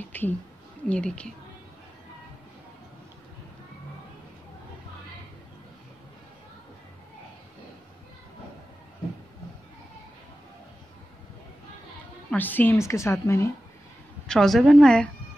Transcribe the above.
थी, ये देखिए। और सेम इसके साथ मैंने ट्राउज़र बनवाया।